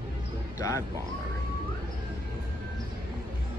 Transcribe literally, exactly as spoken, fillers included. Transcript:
Dive bomber.